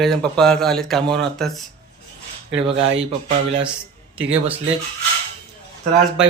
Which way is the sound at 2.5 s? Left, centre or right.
Centre.